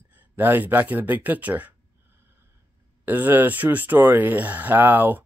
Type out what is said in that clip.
Now he's back in the big picture. This is a true story how